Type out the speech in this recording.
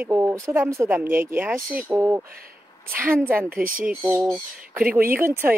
소담소담 얘기하시고 차 한 잔 드시고, 그리고 이 근처에.